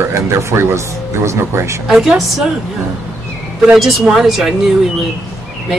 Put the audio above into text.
And therefore there was no question. I guess so, yeah. But I just wanted to. I knew he would.